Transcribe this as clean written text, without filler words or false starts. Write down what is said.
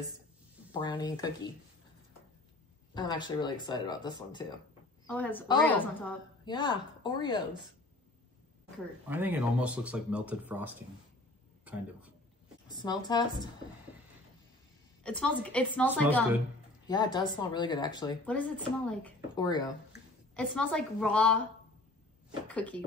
Brownie and cookie. I'm actually really excited about this one too. Oh, it has Oreos on top. Yeah, Oreos. Kurt. I think it almost looks like melted frosting, kind of. Smell test. It smells like good. Yeah, it does smell really good actually. What does it smell like? Oreo. It smells like raw cookie.